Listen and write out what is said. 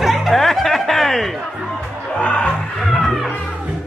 Hey!